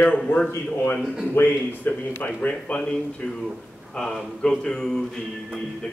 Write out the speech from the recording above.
They're working on ways that we can find grant funding to go through the